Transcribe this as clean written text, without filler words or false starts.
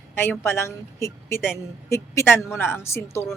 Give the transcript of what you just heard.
Ngayon pa lang higpitan mo na ang sinturon.